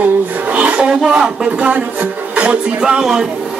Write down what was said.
Owó àpèkánu mo ti bá wọn.